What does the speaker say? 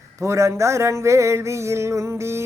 புரந்தரன் வேள்வியில் உந்தி.